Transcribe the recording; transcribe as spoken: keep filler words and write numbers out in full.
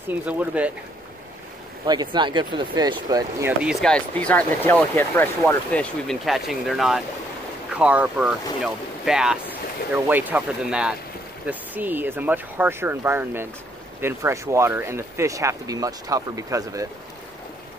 Seems a little bit like it's not good for the fish, but you know, these guys, these aren't the delicate freshwater fish we've been catching. They're not carp or, you know, bass. They're way tougher than that. The sea is a much harsher environment than freshwater, and the fish have to be much tougher because of it.